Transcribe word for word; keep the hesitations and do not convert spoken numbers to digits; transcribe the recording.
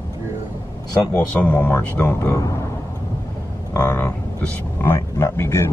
Yeah. Some, well, some Walmarts don't though. I don't know. This might not be good.